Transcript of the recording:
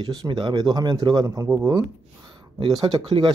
좋습니다. 매도 화면 들어가는 방법은 이거 살짝 클릭하시면.